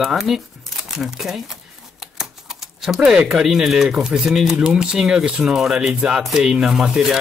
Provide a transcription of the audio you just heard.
Anni, ok. Sempre carine le confezioni di Lumsing che sono realizzate in materiale